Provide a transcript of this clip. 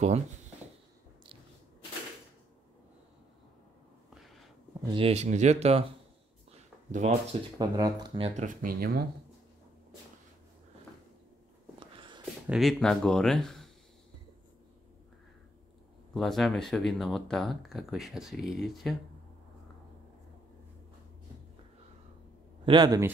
Здесь где-то 20 квадратных метров минимум. Вид на горы. Глазами все видно вот так, как вы сейчас видите. Рядом есть.